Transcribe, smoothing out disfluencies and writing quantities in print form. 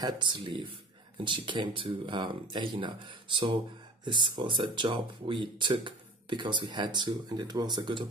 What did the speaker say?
Had to leave, and she came to Aegina. So this was a job we took because we had to, and it was a good